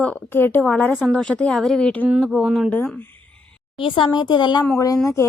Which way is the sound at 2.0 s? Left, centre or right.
Centre.